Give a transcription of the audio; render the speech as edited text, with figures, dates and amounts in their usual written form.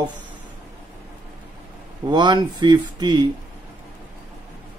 150.